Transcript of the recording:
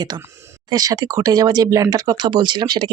এর সাথে ঘটে যাওয়া যে ব্লান্ডার কথা বলছিলাম সেটা।